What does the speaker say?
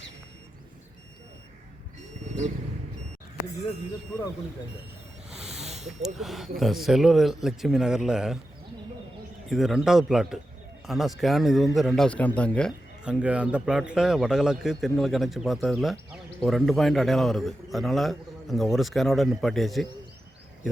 இந்த செல்வ லட்சுமி நகரில் இது ரெண்டாவது பிளாட்டு. ஆனால் ஸ்கேன் இது வந்து ரெண்டாவது ஸ்கேன் தாங்க. அங்கே அந்த பிளாட்டில் வடகிழக்கு தென்கிழக்கு இணைச்சி பார்த்ததில் ஒரு 2 பாயிண்ட் அடையாளம் வருது. அதனால் அங்கே ஒரு ஸ்கேனோட நிப்பாட்டியாச்சு.